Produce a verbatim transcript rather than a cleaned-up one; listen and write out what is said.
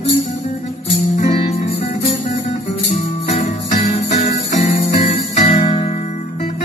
(no speech)